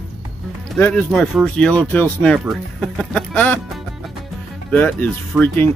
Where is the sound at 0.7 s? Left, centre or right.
Centre.